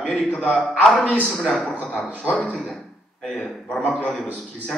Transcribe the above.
Америкада армиясе белән куркытабыз. Шулай бит инде. Әйе, бармак яныйбыз. Килсәң.